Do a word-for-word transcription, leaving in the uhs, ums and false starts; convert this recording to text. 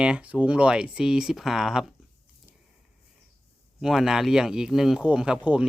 สูงร้อยสี่สิบห้าครับ งัวนาเลี้ยงอีกหนึ่งโคมครับโคม